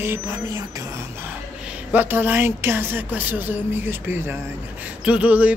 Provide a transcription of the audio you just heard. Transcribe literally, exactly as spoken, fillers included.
Ir pra minha cama. Bota lá em casa com as suas amigas piranha. Tudo.